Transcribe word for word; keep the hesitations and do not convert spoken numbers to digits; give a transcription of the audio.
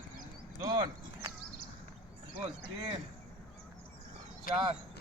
दोन, बोल, तीन, चार.